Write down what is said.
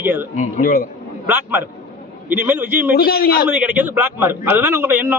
இவ்வளவுதான். Black mark இனிமேல் விஜய் அனுமதி கிடைக்காது, பிளாக் மார்க். அதுதான் உங்களோட எண்ணம்.